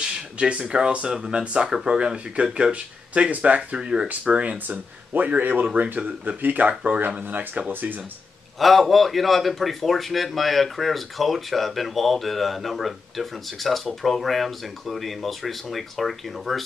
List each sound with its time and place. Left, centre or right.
0.0 s speech: centre
1.4 s speech: right
1.7 s speech: centre; by 4.6 s right
4.6 s speech: right
8.5 s a man's voice: centre